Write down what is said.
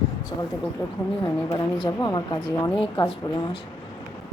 সকাল থেকে উঠলে ঘুমই হয়নি। এবার আমি যাব আমার কাজে, অনেক কাজ পড়ে আমার।